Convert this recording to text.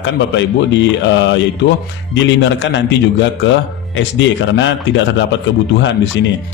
Bapak Ibu yaitu dilinearkan nanti juga ke SD karena tidak terdapat kebutuhan di sini.